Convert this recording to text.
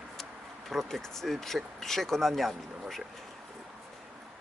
Przekonaniami, no może.